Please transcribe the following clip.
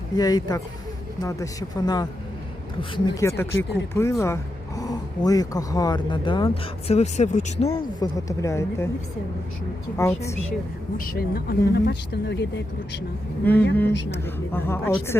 Я їй так треба, щоб вона рушник я такий купила. Ой, яка гарна, да? Це ви все вручну виготовляєте? Не все вручну, ті А оце? дешевші машина, але вона, бачите, вона виглядає як ручна. Вона як ручна виглядає. Бачите, Ага, а оце.